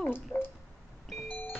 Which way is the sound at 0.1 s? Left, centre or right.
Left.